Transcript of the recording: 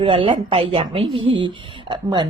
รือแล่นไปอย่างไม่มีเหมือน